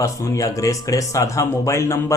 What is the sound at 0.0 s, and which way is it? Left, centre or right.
Speech, left.